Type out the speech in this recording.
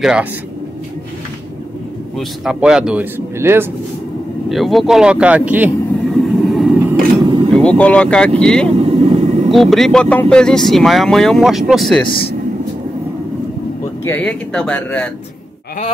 Graça os apoiadores, beleza? Eu vou colocar aqui, cobrir e botar um peso em cima. Aí amanhã eu mostro pra vocês. Porque aí é que tá barato.